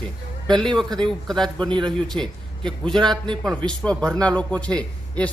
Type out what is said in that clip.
પહેલી વખત એવું કદાચ બની રહ્યું છે કે ગુજરાતની પણ વિશ્વભરના લોકો છે એ.